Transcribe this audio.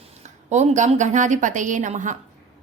ఓం గం గణాధిపతయే నమః.